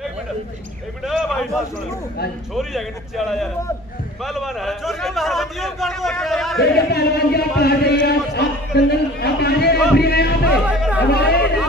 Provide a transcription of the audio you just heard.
एक मिनट भाई, बात सुनो। छोरी है नीचे वाला यार, पहलवान है। देखिए पहलवान जी, आप बाहर जाइए, आप चंदन, आप बाहर जाइए, रेफरी है यहाँ पे हमारे।